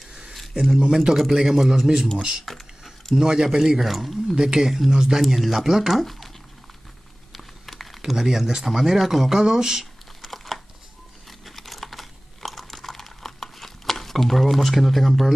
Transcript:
En el momento que pleguemos los mismos no haya peligro de que nos dañen la placa. Quedarían de esta manera colocados. Comprobamos que no tengan problemas.